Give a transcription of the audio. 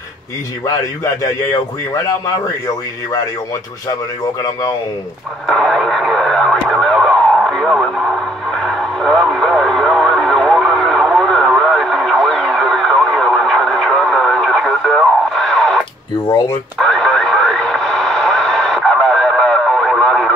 Easy Rider, you got that Yayo Queen right out my radio. Easy Rider, you're 127 New York, and I'm gone. I ain't scared. I read the mail gone. Yelling. I'm back. I'm ready to walk on this water and ride these waves at a Coney Island Trinitron 9. Just got down. You rolling? Break, break, break. How about that bad boy, Muggy?